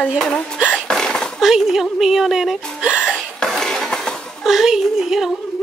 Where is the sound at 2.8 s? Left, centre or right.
Right.